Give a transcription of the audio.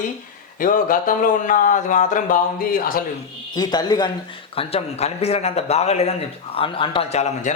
ఇగో గతంలో ఉన్నది మాత్రం బాగుంది, అసలు ఈ తల్లి కొంచెం కనిపించడానికి అంత బాగాలేదని అంటారు చాలామంది.